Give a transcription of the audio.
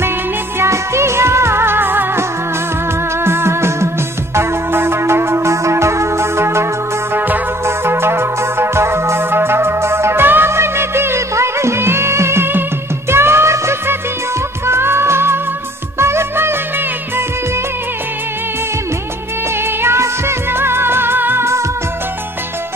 मैंने प्यार किया। दामन दिल भर ले प्यार तो सदियों का, पल पल में कर ले मेरे आशना।